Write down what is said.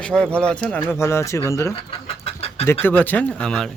সবাই ভালো আছেন, আমিও ভালো আছি। বন্ধুরা দেখতে পাচ্ছেন আমার।